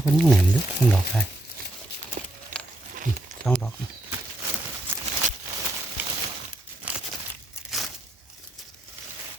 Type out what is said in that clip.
เพิ่นยังแหน่นอยู่สองดอกได้ สองดอก